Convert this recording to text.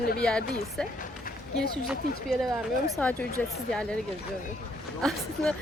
Bir yer değilse giriş ücreti hiçbir yere vermiyorum. Sadece ücretsiz yerlere geziyorum. Aslında.